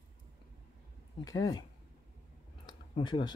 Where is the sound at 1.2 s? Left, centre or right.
Centre.